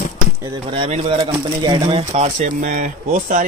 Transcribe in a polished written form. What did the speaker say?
ये देखो रैबिन वगैरह कंपनी की आइटम है, हार्ट शेप में बहुत सारी।